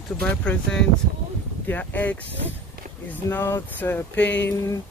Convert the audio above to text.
To buy presents, their ex is not paying.